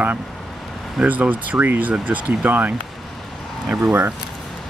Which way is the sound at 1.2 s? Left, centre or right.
Right.